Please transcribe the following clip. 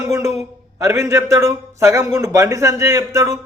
గుండు అరవింద్ చెప్తాడు, సగం గుండు బండి సంజయ్ చెప్తాడు.